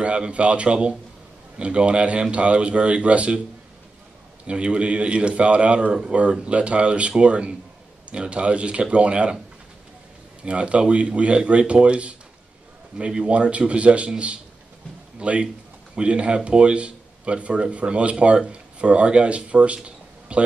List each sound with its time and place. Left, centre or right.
0.0 s speech: right
4.5 s speech: right
10.4 s speech: right